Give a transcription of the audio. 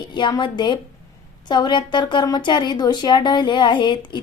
यामध्ये 74 कर्मचारी दोषी आढळले आहेत.